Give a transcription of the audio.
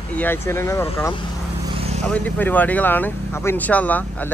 ഈ ആഴ്ചയിൽ തന്നെ തുറക്കണം. അപ്പോൾ ഇതിന്റെ പരിപാടികളാണ്. അപ്പോൾ ഇൻഷാ അല്ലാ.